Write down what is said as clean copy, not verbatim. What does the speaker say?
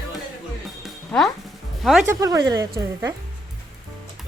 হ্যাঁ, হাওয়াই চপ্পল পরে চলে যেতে।